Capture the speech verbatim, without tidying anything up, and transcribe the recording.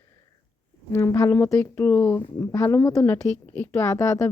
ভালো মতো একটু, ভালো মতো না ঠিক, একটু আদা আদা।